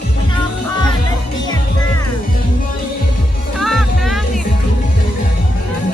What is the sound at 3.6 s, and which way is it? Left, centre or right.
Music, centre.